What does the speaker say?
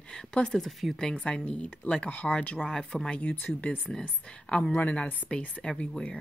Plus, there's a few things I need, like a hard drive for my YouTube business. I'm running out of space everywhere.